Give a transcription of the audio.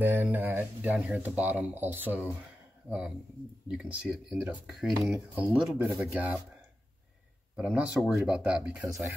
Then down here at the bottom also, you can see it ended up creating a little bit of a gap, but I'm not so worried about that because I